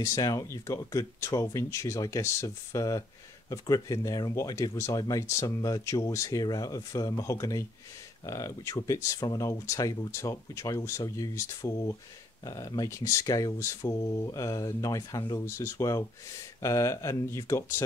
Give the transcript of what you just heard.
This out, you've got a good 12 inches, I guess, of grip in there. And what I did was I made some jaws here out of mahogany, which were bits from an old tabletop, which I also used for making scales for knife handles as well. And you've got